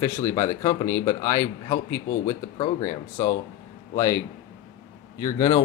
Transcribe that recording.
Officially by the company, but I help people with the program. So, like, you're gonna